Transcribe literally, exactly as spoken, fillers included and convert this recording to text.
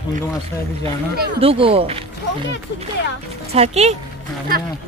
운동화 사야 되지 않아? 누구? 저게 등대야. 자기? 아니야.